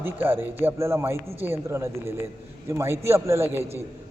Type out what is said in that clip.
अधिकार आहे, जे आपल्याला माहितीचे यंत्रणा दिलेले आहेत, जी माहिती आपल्याला घ्यायची.